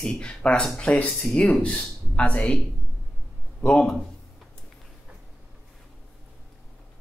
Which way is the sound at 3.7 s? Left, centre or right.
Centre.